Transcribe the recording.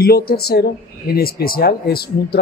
Y lo tercero, en especial, es un